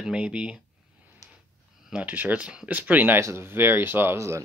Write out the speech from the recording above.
Maybe. Not too sure. It's pretty nice. It's very soft. This is a